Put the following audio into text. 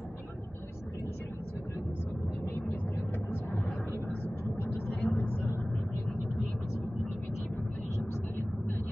Не могу синхронизировать свой график свободного времени с графиком свободного времени супруга. То с арендой зала проблемы, нет времени свободного, идеи пока лежат в столе. Да,